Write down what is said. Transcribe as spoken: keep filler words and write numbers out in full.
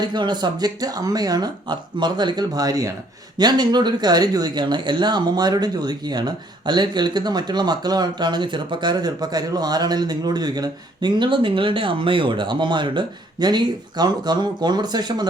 ാണ് സബ്ജക്റ്റ് അമ്മയാണ്, മറുതലയ്ക്കൽ ഭാര്യയാണ്. ഞാൻ നിങ്ങളോടൊരു കാര്യം ചോദിക്കുകയാണ്, എല്ലാ അമ്മമാരോടും ചോദിക്കുകയാണ്, അല്ലെങ്കിൽ കേൾക്കുന്ന മറ്റുള്ള മക്കളായിട്ടാണെങ്കിൽ ചെറുപ്പക്കാരോ ചെറുപ്പക്കാരികളോ ആരാണെങ്കിലും നിങ്ങളോട് ചോദിക്കുകയാണ്, നിങ്ങൾ നിങ്ങളുടെ അമ്മയോട്, അമ്മമാരോട് ഞാൻ ഈ കോൺവെർസേഷൻ.